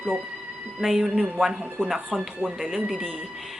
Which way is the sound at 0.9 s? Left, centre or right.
Centre.